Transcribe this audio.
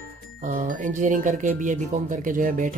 Engineering करके, BA BCom करके जो है बैठे।